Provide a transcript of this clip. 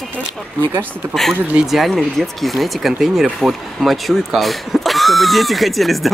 Мне кажется, это похоже для идеальных детские, знаете, контейнеры под мочу и кал. Чтобы дети хотели сдавать.